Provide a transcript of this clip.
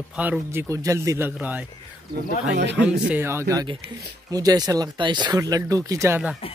फारूक जी को जल्दी लग रहा है भाई हमसे आगे आगे। मुझे ऐसा लगता है इसको लड्डू की ज्यादा।